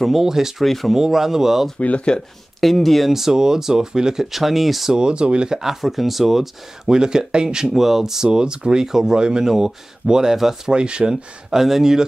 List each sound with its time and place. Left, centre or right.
0.0 s speech: centre
0.7 s speech: centre
0.9 s speech: centre
1.8 s speech: left
2.6 s speech: centre
3.1 s speech: centre
4.9 s speech: right
5.6 s speech: centre
6.9 s speech: centre
7.7 s speech: centre
10.7 s speech: right
11.5 s speech: centre